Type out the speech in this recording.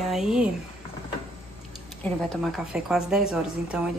Aí, ele vai tomar café quase 10 horas, então ele